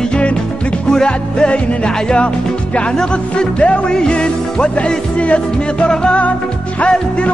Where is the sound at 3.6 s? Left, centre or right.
Left.